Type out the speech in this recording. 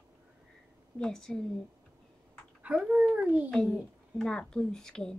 Yes, and Hurry! And not blue skin.